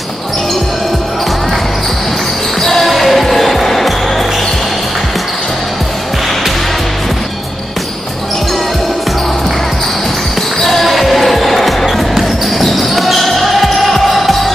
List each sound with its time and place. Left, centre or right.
2.6 s basketball bounce: centre
10.6 s basketball bounce: centre